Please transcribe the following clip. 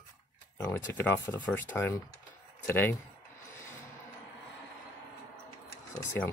I only took it off for the first time today. So see, I'm